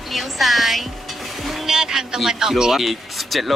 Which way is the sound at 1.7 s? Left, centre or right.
Centre.